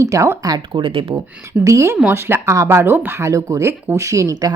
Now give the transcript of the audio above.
Add করে দেব। দিয়ে মশলা আবারও ভালো করে কষিয়ে নিতে হবে।